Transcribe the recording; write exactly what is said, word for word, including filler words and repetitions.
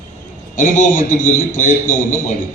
ಅನುಭವ ಮಂಟಪದಲ್ಲಿ ಪ್ರಯತ್ನವನ್ನು ಮಾಡಿದ್ರು.